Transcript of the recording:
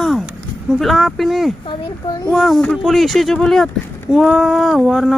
Mobil apa nih? Mobil polisi. Wah, mobil polisi, coba lihat. Wah, warna